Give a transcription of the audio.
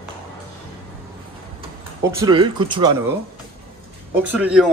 옥수를 구축한 후 옥수를 이용.